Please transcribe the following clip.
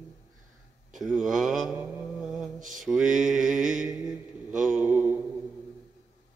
To us we Lord.